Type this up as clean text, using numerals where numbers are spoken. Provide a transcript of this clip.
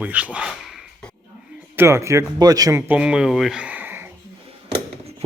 Вийшло. Так, як бачимо, помили.